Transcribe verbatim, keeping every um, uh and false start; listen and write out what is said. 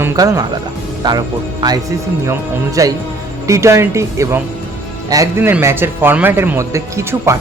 নিয়মকানুন আলাদা। তার উপর আইসিসি নিয়ম অনুযায়ী টি টোয়েন্টি এবং একদিনের ম্যাচের ফরম্যাটের মধ্যে কিছু।